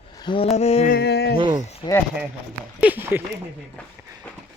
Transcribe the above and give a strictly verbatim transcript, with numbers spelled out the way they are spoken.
ಒಲವೇ.